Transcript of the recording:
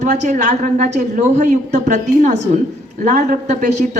महत्त्वाचे लाल रंगाचे लोहयुक्त प्रथिन असून लाल रक्तपेशी.